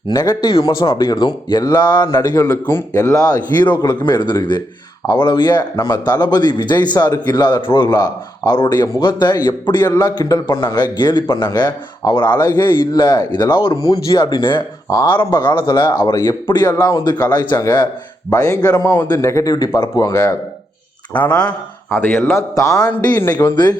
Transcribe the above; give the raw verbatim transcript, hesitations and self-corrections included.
Negative விமர்சனம் அப்படிங்கிறதும் எல்லா நடிகர்களுக்கும் எல்லா ஹீரோக்களுக்குமே இருந்திருக்குது. அவ்வளவு ஏன் நம்ம தளபதி விஜய் சாருக்கு இல்லாத ட்ரோல்களா? அவருடைய முகத்தை எப்படியெல்லாம் கிண்டல் பண்ணாங்க, கேலி பண்ணாங்க, அவர் அழகே இல்லை, இதெல்லாம் ஒரு மூஞ்சி அப்படின்னு ஆரம்ப காலத்தில் அவரை எப்படியெல்லாம் வந்து கலாய்ச்சாங்க, பயங்கரமாக வந்து நெகட்டிவிட்டி பரப்புவாங்க. ஆனால் அதையெல்லாம் தாண்டி இன்னைக்கு வந்து.